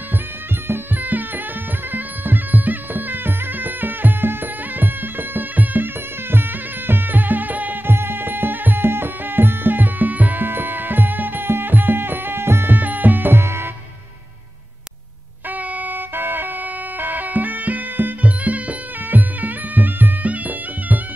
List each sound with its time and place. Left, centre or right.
1.0 s music: right
6.9 s music: right
7.9 s music: right
12.7 s music: right
13.4 s music: right
15.8 s music: right